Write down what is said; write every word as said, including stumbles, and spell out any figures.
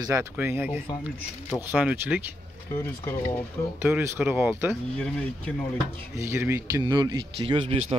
Aytib qo'ying, aka. To'qson uch. To'qson uchlik. To'rt yuz qirq olti. To'rt yuz qirq olti. Yigirma ikki nol ikki. Yigirma ikki nol ikkiga O'zbekiston.